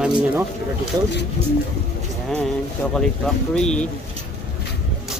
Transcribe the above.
Aming ano, episode. Ayan, Chocolate Factory.